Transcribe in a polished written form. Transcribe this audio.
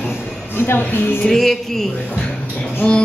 Então, e Criei aqui um.